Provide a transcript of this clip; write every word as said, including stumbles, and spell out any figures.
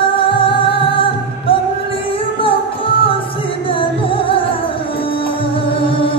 بلغ مقاصدنا.